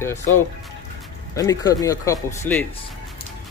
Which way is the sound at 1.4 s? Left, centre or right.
Centre.